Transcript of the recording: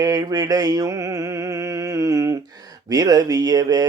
விடையும் விரவிய.